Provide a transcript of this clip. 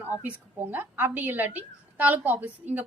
ஆஃபீஸ்க்கு போங்க. அப்படி இல்லாட்டி தாலுக்கா ஆஃபீஸ் இங்கே.